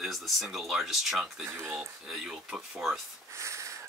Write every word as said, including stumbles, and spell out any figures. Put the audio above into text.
It is the single largest chunk that you will uh, you will put forth.